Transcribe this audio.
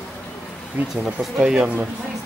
Видите, она постоянно.